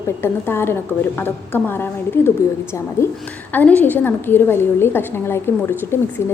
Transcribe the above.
പെട്ടെന്ന് താരനൊക്കെ വരും. അതൊക്കെ മാറാൻ വേണ്ടിയിട്ട് ഇത് ഉപയോഗിച്ചാൽ മതി. അതിനുശേഷം നമുക്ക് ഈ ഒരു വലിയുള്ളി കഷ്ണങ്ങളാക്കി മുറിച്ചിട്ട് മിക്സീന്റെ